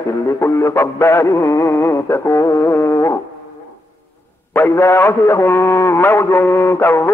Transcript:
لكل صبار شكور. وإذا غشيهم موج.